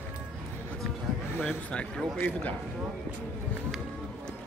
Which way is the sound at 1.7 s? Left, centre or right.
Centre.